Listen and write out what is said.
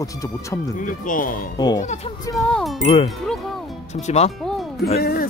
진짜 못 참는데. 그러니까. 어. 참지 마. 왜? 들어가. 참지 마. 어. 그래.